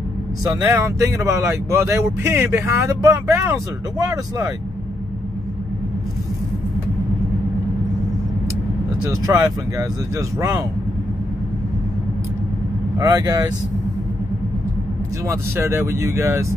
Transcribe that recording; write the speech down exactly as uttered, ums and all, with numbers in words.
So now I'm thinking about like, well, they were peeing behind the bouncer, the water slide. That's just trifling, guys. It's just wrong. All right, guys. Just want to share that with you guys.